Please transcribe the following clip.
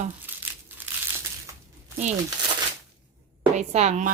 นี่ ไปสั่งมา